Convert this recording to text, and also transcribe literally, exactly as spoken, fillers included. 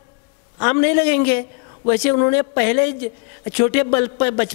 आम नहीं लगेंगे। वैसे उन्होंने पहले छोटे बल बचपन।